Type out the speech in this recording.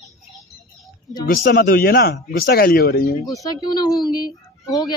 गुस्सा मत होइए ना, गुस्सा क्या लिए हो रही है? गुस्सा क्यों ना होंगी, हो गया।